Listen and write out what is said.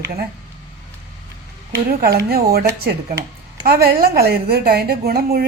എടുക്കണേ. കുരു കളഞ്ഞ് ഉടച്ചെടുക്കണം. ആ വെള്ളം കളയരുത് കേട്ടോ, അതിന്റെ ഗുണം മുഴുവൻ.